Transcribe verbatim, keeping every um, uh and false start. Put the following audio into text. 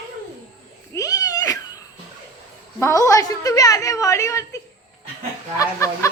E! भाऊ, असे तुम्ही आले बॉडीवरती. काय बॉडी.